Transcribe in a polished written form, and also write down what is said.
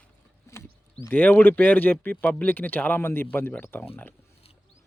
దేవుడి పేరు చెప్పి పబ్లిక్ని చాలామంది ఇబ్బంది పెడతా ఉన్నారు.